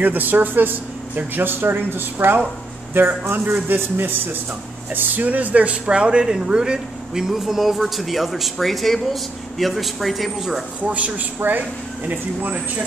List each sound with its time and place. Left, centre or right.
0.0 s speech: right
4.9 s speech: right; by 10.6 s centre
10.8 s a man's voice: right
11.3 s speech: right